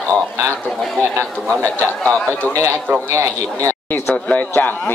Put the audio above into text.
ออกนะตรงนั้นแม่นั่งตรงนั้นแหละจ้ะต่อไปตรงนี้ให้ตรงแง่หินเนี่ยที่สุดเลยจ้ะ